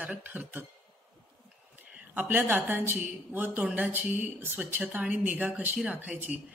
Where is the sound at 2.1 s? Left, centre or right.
Right.